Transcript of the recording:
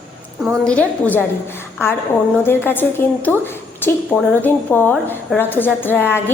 মন্দিরের পূজারী। আর অন্যদের কাছে কিন্তু ঠিক 15 দিন পর রথযাত্রার আগে।